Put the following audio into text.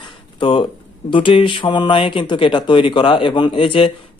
তো দুটির সমন্বয়ে কিন্তু এটা তৈরি করা। এবং এই যে